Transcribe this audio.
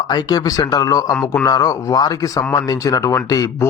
IKP సెంటర్లో అమ్ముకున్నారో వారికి సంబంధించినటువంటి